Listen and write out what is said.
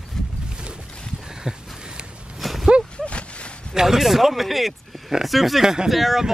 No, you don't So many. Soup's terrible.